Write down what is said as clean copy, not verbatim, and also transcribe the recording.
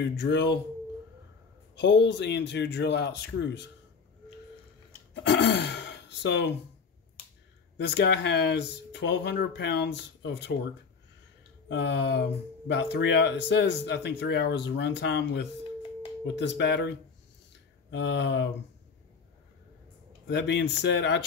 Drill holes and to drill out screws. So this guy has 1,200 pounds of torque. About 3 hours. It says I think 3 hours of runtime with this battery. That being said, I